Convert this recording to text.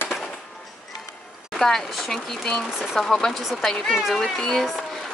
Got Shrinky Dinks. It's a whole bunch of stuff that you can do with these.